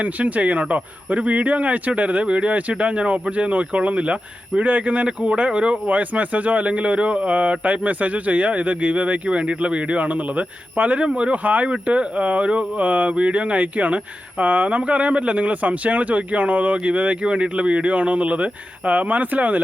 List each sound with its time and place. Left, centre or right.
0.0 s speech: right